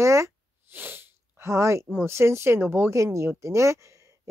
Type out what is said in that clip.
はい。もう先生の暴言によってね、